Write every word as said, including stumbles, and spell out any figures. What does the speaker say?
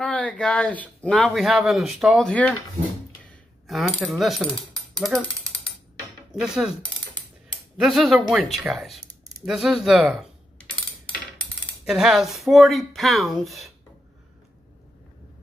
All right, guys, now we have it installed here. And I want you to listen. Look at this. Is this is a winch, guys. This is the, it has forty pounds.